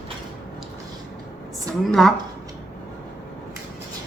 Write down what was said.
สำหรับ